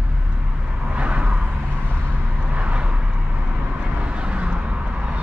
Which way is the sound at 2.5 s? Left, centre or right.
Right.